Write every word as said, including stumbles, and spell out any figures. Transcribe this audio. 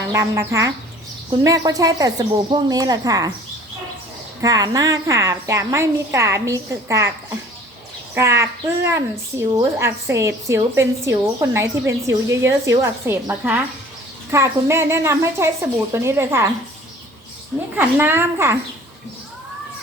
ดำนะคะ คุณแม่ก็ใช้แต่สบู่พวกนี้แหละค่ะ ค่ะหน้าค่ะจะไม่มีกากมีกาก กากเกลื้อนสิวอักเสบสิวเป็นสิวคนไหนที่เป็นสิวเยอะๆสิวอักเสบนะคะ ค่ะคุณแม่แนะนำให้ใช้สบู่ตัวนี้เลยค่ะ นี่ขันน้ำค่ะ